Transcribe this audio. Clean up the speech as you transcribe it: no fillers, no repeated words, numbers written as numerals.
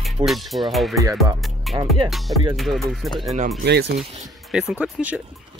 footage for a whole video, but yeah, hope you guys enjoyed the little snippet, and I'm gonna get some clips and shit.